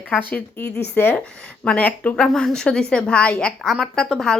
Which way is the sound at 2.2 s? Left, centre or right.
Centre.